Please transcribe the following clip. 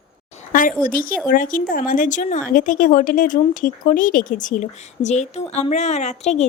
আর ওদিকে ওরা কিন্তু আমাদের জন্য আগে থেকে হোটেলের রুম ঠিক করেই রেখেছিল। যেহেতু আমরা রাত্রে।